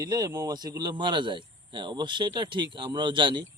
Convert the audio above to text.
দিলে মৌমাছিগুলো মারা যায়। হ্যাঁ, অবশ্যই এটা ঠিক, আমরাও জানি।